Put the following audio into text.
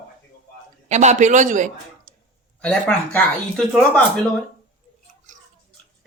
એ બાફેલો જ હોય. અલ્યા, પણ કા ઈ તો થોડો બાફેલો હોય.